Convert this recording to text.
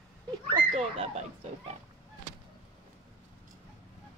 You let go of that bike so fast.